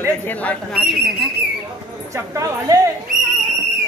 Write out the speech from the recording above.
देखिए लाइट में आ चुके हैं। चपटा वाले।